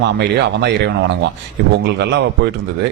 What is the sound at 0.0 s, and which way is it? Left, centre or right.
Speech, right.